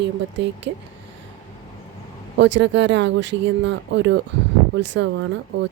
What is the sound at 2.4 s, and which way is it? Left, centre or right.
Speech, right.